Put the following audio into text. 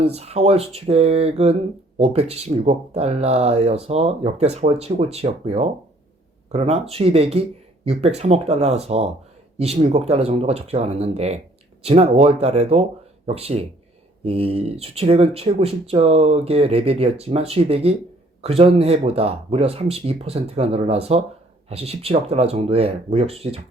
4월 수출액은 576억 달러여서 역대 4월 최고치였고요. 그러나 수입액이 603억 달러라서 26억 달러 정도가 적자가 났는데 지난 5월 달에도 역시 이 수출액은 최고 실적의 레벨이었지만 수입액이 그전 해보다 무려 32%가 늘어나서 다시 17억 달러 정도의 무역수지.